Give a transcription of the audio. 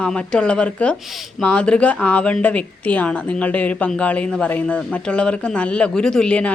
മറ്റുള്ളവർക്ക് മാതൃക ആവേണ്ട വ്യക്തിയാണ് നിങ്ങളുടെ ഒരു പങ്കാളി എന്ന് പറയുന്നത്. മറ്റുള്ളവർക്ക് നല്ല ഗുരുതുല്യനായ.